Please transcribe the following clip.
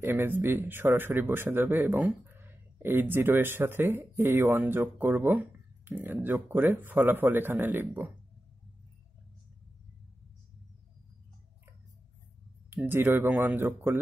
MSB সরাসরি বসে যাবে এবং এই 0 এর সাথে এই 1 যোগ করব, যোগ করে ফলাফল এখানে লিখব। 0 এবং 1 যোগ করলে।